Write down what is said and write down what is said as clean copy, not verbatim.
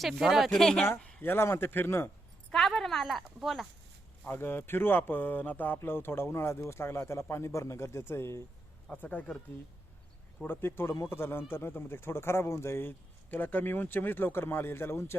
झालं फिरून ना, याला म्हणते फिरणं. का बरं मला बोला. अगं फिरू आपण आता, आपलं थोडा उन्हाळा दिवस लागला, त्याला पाणी भरणं गरजेचं आहे. असं काय करती? थोडं पीक थोडं मोठं झाल्यानंतर नाही तर मग ते थोडं खराब होऊन जाईल. त्याला कमी उंचीमध्येच लवकर माल येईल, त्याला उंची.